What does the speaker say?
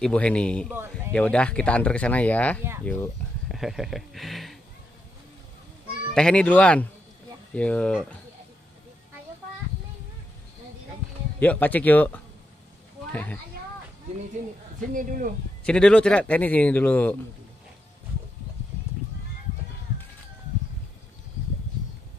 Ibu Heni. Boleh. Ya udah, kita antar ke sana ya. Ya. Yuk. Teh Heni duluan. Ya. Yuk. Ayo Pak. Yuk, Pacik yuk. Sini, sini, sini dulu. Sini dulu, tidak. Teh Heni sini dulu.